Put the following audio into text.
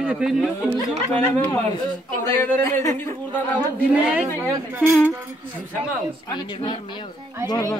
Peynir yok mu? Menemen vardı. Oraya veremedin, git buradan al. Sen mi aldın? Var var.